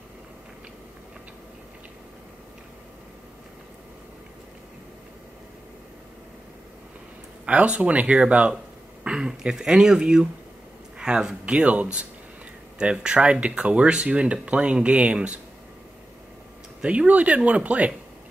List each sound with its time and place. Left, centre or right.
7.4 s speech: right
16.8 s speech: centre